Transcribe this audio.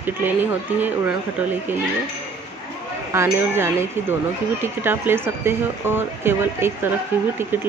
Ticket लेनी होती है उड़न खटोले के लिए। आने और जाने की दोनों की भी टिकट आप ले सकते हो और केवल एक तरफ की भी टिकट।